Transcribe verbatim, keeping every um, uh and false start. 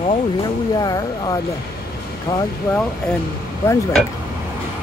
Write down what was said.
Oh, here we are on Cogswell and Brunswick.